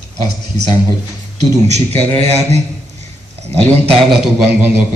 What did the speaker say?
Azt hiszem, hogy tudunk sikerrel járni, nagyon távlatokban gondolkodunk.